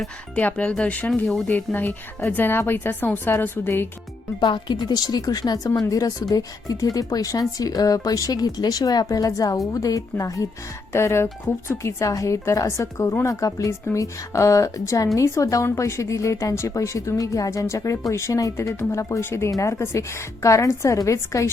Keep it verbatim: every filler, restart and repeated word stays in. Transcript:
ते आपल्याला दर्शन घेऊ देत नाही. जनाबाईचा संसार असू दे, बाकी तिथे श्रीकृष्णाचं मंदिर असू दे, तिथे ते पैशांची पैसे घेतल्याशिवाय आपल्याला जाऊ देत नाहीत. तर खूप चुकीचं आहे. तर असं करू नका प्लीज तुम्ही. ज्यांनी स्वतःहून पैसे दिले त्यांचे पैसे तुम्ही घ्या. ज्यांच्याकडे पैसे नाहीत ते तुम्हाला पैसे देणार कसे? कारण सर्वेच काही.